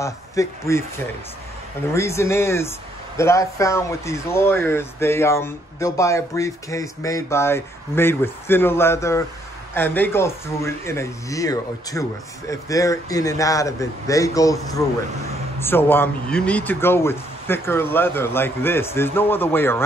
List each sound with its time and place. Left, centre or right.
0.0 s speech: centre